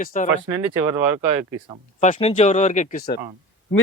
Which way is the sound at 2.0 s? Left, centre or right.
Left.